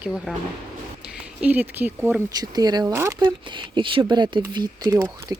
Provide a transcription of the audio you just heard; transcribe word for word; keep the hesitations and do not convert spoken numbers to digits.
кілограма. І рідкий корм чотири лапи. Якщо берете від трьох.